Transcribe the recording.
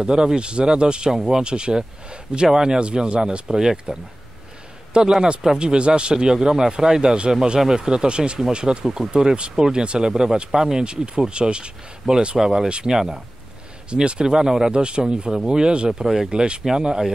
Fedorowicz z radością włączy się w działania związane z projektem. To dla nas prawdziwy zaszczyt i ogromna frajda, że możemy w Krotoszyńskim Ośrodku Kultury wspólnie celebrować pamięć i twórczość Bolesława Leśmiana. Z nieskrywaną radością informuję, że projekt Leśmian, a